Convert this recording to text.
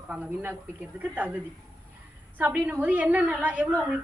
விண்ணப்பிக்கிறதுக்கு தகுதி. ஸோ அப்படின்னும் போது என்னென்னலாம் எவ்வளோ உங்களுக்கு.